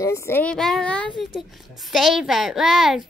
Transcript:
Save our lives. Save our lives.